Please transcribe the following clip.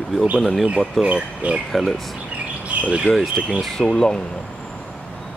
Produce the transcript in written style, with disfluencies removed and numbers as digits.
We opened a new bottle of pellets, but the girl is taking so long.